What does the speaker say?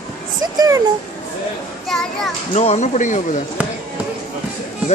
Sit there, no. No, I'm not putting you over there.